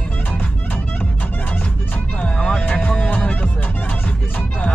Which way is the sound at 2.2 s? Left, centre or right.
Centre.